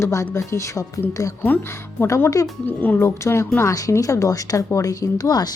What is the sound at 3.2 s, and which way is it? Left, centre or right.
Speech, left.